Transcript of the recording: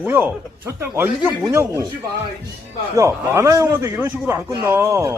뭐야? 아, 이게 뭐냐고. 야, 만화 영화도 이런 식으로 안 끝나.